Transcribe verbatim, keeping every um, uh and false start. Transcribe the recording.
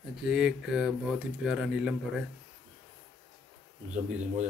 अच्छा, ये एक बहुत ही प्यारा नीलम पर है।